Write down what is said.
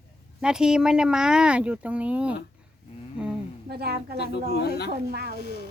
นาทีไม่ได้มา อยู่ตรงนี้ มาดามกำลังรอให้คนมาเอาอยู่